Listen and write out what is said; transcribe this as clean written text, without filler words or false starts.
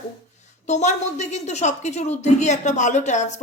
তোমার মধ্যে কিন্তু সব কিছুর ঊর্ধ্বে গিয়ে একটা ভালো ট্রান্সফার।